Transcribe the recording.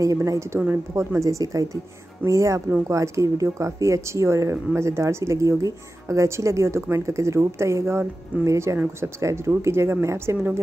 ये बनाई थी तो उन्होंने बहुत मज़े से खाई थी। उम्मीद है आप लोगों को आज की वीडियो काफ़ी अच्छी और मज़ेदार सी लगी होगी। अगर अच्छी लगी हो तो कमेंट करके ज़रूर बताइएगा और मेरे चैनल को सब्सक्राइब ज़रूर कीजिएगा। मैं आपसे मिलूँगी।